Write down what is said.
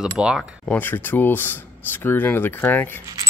The block. Once your tool's screwed into the crank,